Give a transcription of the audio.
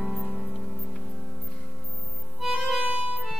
(no speech)